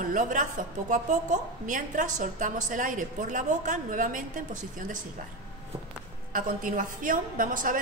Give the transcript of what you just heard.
Los brazos poco a poco mientras soltamos el aire por la boca nuevamente en posición de silbar. A continuación vamos a ver